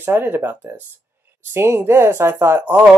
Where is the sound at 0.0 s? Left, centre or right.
Right.